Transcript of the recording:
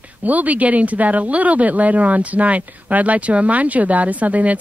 We'll be getting to that a little bit later on tonight. What I'd like to remind you about is something that's